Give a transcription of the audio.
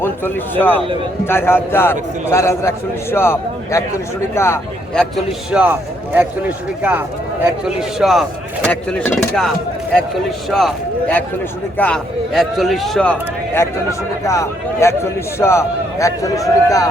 3900, 4000, 4000, 4100, 4100 টাকা, 4100, 4100 টাকা, 4100, 4100 টাকা, 4100, 4100 টাকা, 4100, 4100 টাকা, 4100, 4100 টাকা।